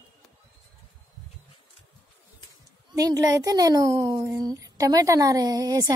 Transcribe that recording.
దీంట్లో అయితే నేను టమాటా నార వేసాను.